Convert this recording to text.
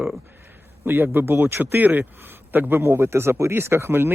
Ну, якби було чотири, так би мовити, Запорізька, Хмельницька.